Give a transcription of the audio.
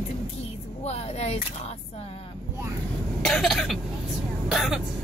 Some keys. Wow, that is awesome. Yeah.